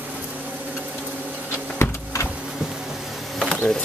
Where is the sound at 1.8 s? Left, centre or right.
Left.